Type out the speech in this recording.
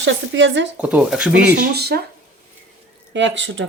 আছে পেঁয়াজের। কত? 120? সমস্যা 100 টাকা।